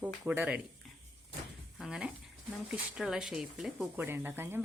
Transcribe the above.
പൂക്കൂട ready. അങ്ങനെ നമുക്കിഷ്ടമുള്ള ഷേപ്പിൽ പൂക്കൂട ഉണ്ടാക്കാം. ഞാൻ.